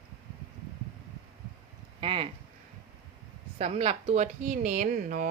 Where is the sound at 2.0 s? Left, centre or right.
Right.